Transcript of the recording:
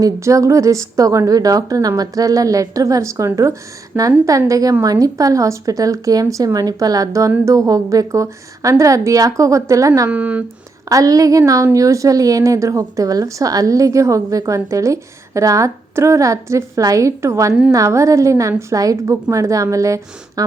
ನಿಜವಾಗ್ಲೂ ರಿಸ್ಕ್ ತೊಗೊಂಡ್ವಿ. ಡಾಕ್ಟ್ರು ನಮ್ಮ ಹತ್ರ ಎಲ್ಲ ಲೆಟ್ರ್ ಬರ್ಸ್ಕೊಂಡ್ರು. ನನ್ನ ತಂದೆಗೆ ಮಣಿಪಾಲ್ hospital, KMC Manipal ಅದೊಂದು ಹೋಗಬೇಕು ಅಂದರೆ ಅದು ಯಾಕೋ ಗೊತ್ತಿಲ್ಲ, ನಮ್ಮ ಅಲ್ಲಿಗೆ ನಾವು ಯೂಶ್ವಲಿ ಏನೇ ಇದ್ರೂ ಹೋಗ್ತೀವಲ್ಲ, ಸೊ ಅಲ್ಲಿಗೆ ಹೋಗಬೇಕು ಅಂತೇಳಿ ರಾತ್ರೋರಾತ್ರಿ ಫ್ಲೈಟ್ 1 ಅವರಲ್ಲಿ ನಾನು ಫ್ಲೈಟ್ ಬುಕ್ ಮಾಡಿದೆ. ಆಮೇಲೆ.